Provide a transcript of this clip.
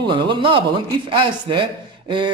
Kullanalım. Ne yapalım? If else ile.